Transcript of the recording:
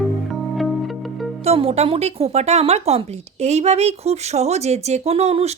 তো মোটামুটি খোঁপাটা আমার কমপ্লিট। এইভাবেই খুব সহজে যে কোনো অনুষ্ঠান।